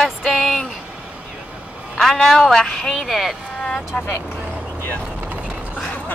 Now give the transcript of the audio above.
Disgusting. I know, I hate it. Traffic. Yeah.